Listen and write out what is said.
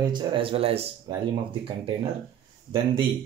As well as volume of the container, then the